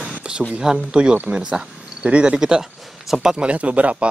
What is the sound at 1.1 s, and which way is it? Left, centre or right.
Speech, right.